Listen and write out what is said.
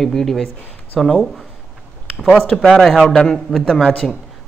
B device. So now first pair I have done with the matching.